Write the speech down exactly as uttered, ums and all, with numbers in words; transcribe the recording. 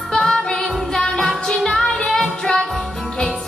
Bombing down at United Drug in case.